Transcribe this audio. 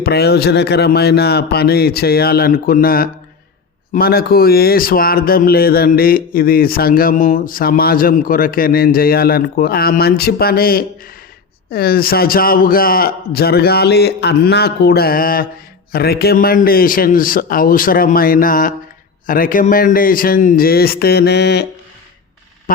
ప్రయోజనకరమైన పని చేయాలనుకున్న మనకు ఏ స్వార్థం లేదండి. ఇది సంఘము సమాజం కొరకే నేను చేయాలనుకో, ఆ మంచి పని సజావుగా జరగాలి అన్నా కూడా రికమెండేషన్స్ అవసరమైన రికమెండేషన్ చేస్తేనే.